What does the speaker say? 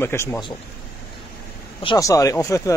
ما كاش مازوت. اش صاري en fait؟